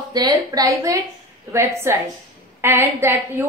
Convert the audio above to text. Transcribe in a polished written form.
Their private website, and that you